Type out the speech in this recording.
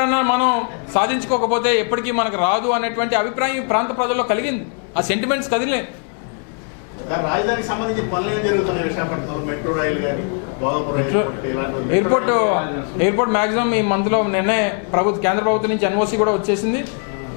మనం సాధించుకోకపోతే ఎప్పటికీ మనకు రాదు అనేటువంటి అభిప్రాయం ఈ ప్రాంత ప్రజల్లో కలిగింది. ఆ సెంటిమెంట్స్ కదిలే. రాజధానికి సంబంధించి పనులు ఏం జరుగుతున్నాయి విశాఖపట్నంలో? మెట్రో రైలు కానీ, భోగాపురం ఎయిర్పోర్ట్ మాక్సిమం ఈ మంత్లో నిన్నే కేంద్ర ప్రభుత్వం నుంచి ఎన్ఓసి కూడా వచ్చేసింది.